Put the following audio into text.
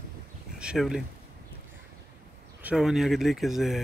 יושב לי. עכשיו אני אדליק איזה.